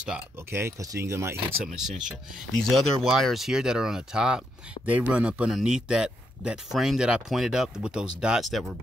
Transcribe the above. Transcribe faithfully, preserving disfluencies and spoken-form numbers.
Stop, okay? Because then you might hit something essential. These other wires here that are on the top, they run up underneath that, that frame that I pointed up with those dots that were.